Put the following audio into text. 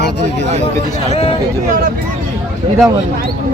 3 KG, 3.5 KG হবে। কি দাম?